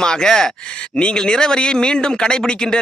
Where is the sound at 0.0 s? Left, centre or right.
Centre.